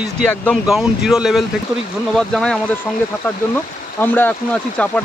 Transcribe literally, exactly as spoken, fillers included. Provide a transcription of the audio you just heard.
ব্রিজটি একদম ground zero level থেকে। আন্তরিক ধন্যবাদ জানাই আমাদের সঙ্গে থাকার জন্য। আমরা এখন আছি চাপা।